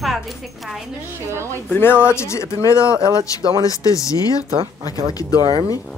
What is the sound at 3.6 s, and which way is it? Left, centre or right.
Speech, left.